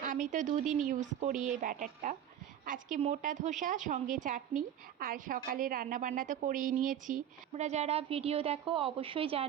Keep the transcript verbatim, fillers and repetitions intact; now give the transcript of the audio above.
আমি তো দুদিন ইউজ করি এই ব্যাটারটা। আজকে মোটা ধোসা, সঙ্গে চাটনি, আর সকালে রান্নাবান্না তো করেই নিয়েছি। তোমরা যারা ভিডিও দেখো অবশ্যই জানো।